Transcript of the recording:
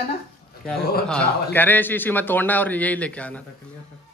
हाँ, कह रहे शीशी में तोड़ना और यही लेके आना।